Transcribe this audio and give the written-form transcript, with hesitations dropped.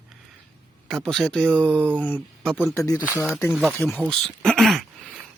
Tapos ito yung papunta dito sa ating vacuum hose.